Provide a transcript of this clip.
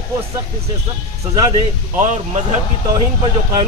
को सख्त से सख्त सजा दे और मजहब की तौहीन पर जो कानून।